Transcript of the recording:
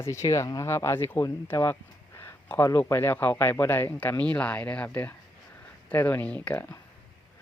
สิเชื่องนะครับ อาจสิคุ้นแต่ว่า คลอดลูกไปแล้วเขาไกลบ่ได้ก็มีหลายเลยครับ เด้อ แต่ตัวนี้ก็